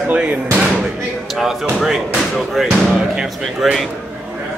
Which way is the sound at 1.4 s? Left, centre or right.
Centre.